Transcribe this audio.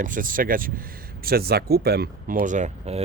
Przestrzegać przed zakupem może.